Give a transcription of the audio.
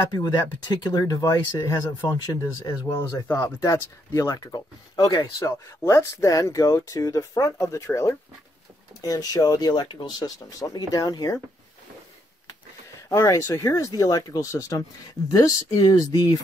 Happy with that particular device. It hasn't functioned as well as I thought, but that's the electrical. Okay, so let's then go to the front of the trailer and show the electrical system. So let me get down here. All right, so here is the electrical system. This is the